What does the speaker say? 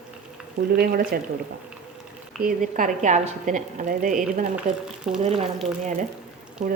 ഉലുവയും കൂടെ ചേർത്ത് കൊടുക്കാം. ഇത് കറിക്ക് ആവശ്യത്തിന്, അതായത് എരിവ് നമുക്ക് കൂടുതൽ വേണം തോന്നിയാൽ കൂടുതൽ.